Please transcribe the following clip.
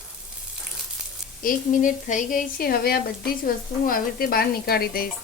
1 minute થઈ ગઈ છે. હવે આ બધી જ વસ્તુ હું આવી રીતે બહાર નીકાળી દઈશ.